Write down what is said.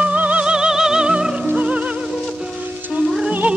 Zum